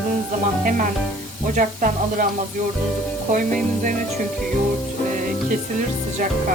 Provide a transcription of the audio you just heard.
Zaman hemen ocaktan alır almaz yoğurdunuzu koymayın üzerine, çünkü yoğurt kesilir sıcak.